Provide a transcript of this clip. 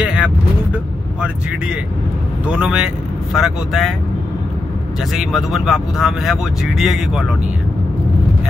Approved और GDA दोनों में फ़र्क होता है। जैसे कि मधुबन बापूधाम है वो जीडीए की कॉलोनी है।